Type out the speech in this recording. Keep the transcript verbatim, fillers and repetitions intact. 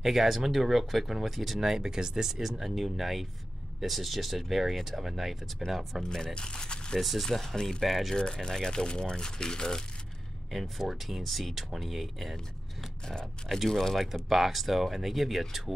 Hey guys, I'm gonna do a real quick one with you tonight because this isn't a new knife. This is just a variant of a knife that's been out for a minute. This is the Honey Badger, and I got the Wharncleaver in fourteen C twenty-eight N. Uh, I do really like the box though, and they give you a tool.